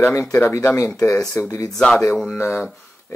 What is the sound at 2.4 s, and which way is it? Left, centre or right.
Speech, left.